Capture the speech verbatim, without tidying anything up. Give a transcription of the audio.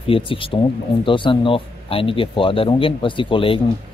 vierzig Stunden. Und da sind noch einige Forderungen, was die Kollegen